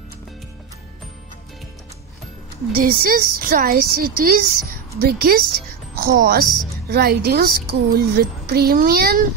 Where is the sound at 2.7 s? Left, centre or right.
Right.